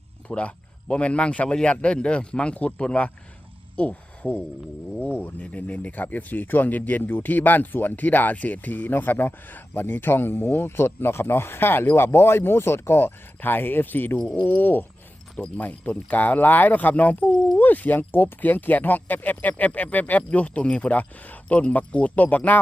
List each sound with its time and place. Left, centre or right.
0.3 s speech: centre